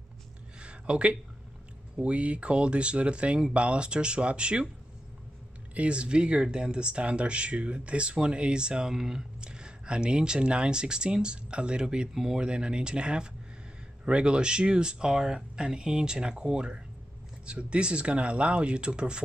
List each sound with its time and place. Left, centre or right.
0.6 s a sound: right
2.0 s speech: right
5.8 s speech: right